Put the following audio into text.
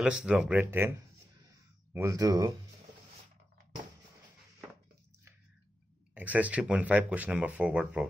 Hello student of grade 10. We'll do exercise 3.5 question number 4 word problem.